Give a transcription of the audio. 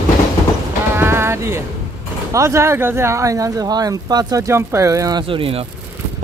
啊你，好，这个这样，爱上这花园8车将白样说你了。